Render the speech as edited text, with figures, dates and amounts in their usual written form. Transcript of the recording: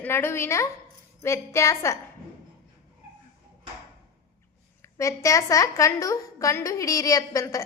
ನಡುವಿನ ವ್ಯತ್ಯಾಸ ಕಂಡು ಹಿಡೀರಿ ಅಂತ ಬಂತ.